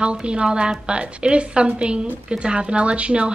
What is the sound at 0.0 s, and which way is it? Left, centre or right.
A woman's voice, right.